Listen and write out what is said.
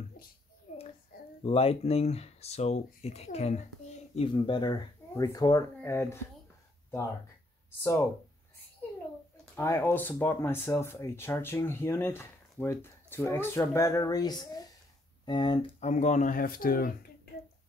lightning, so it can even better record at dark. So I also bought myself a charging unit with two extra batteries, and I'm gonna have to